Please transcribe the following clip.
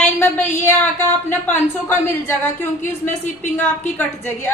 में भाई ये आकर आपने 500 का मिल जाएगा, क्योंकि उसमें शिपिंग आपकी कट जाएगी।